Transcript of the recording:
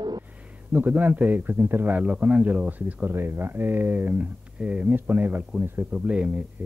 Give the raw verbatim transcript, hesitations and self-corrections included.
Dunque, durante questo intervallo con Angelo si discorreva e, e mi esponeva alcuni suoi problemi.